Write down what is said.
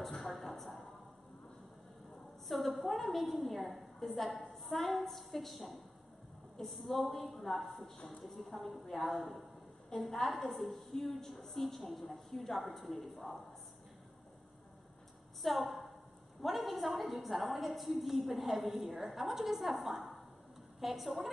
Parked outside. So the point I'm making here is that science fiction is slowly not fiction, it's becoming reality. And that is a huge sea change and a huge opportunity for all of us. So one of the things I want to do, because I don't want to get too deep and heavy here, I want you guys to have fun. Okay, so we're going to